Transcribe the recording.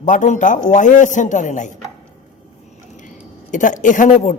বাটনটা ওয়াইএ সেন্টারে নাই, এটা এখানে।